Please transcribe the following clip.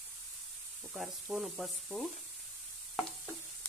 ఒక అర స్పూను పసుపు.